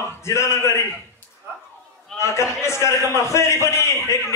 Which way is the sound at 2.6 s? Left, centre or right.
Left.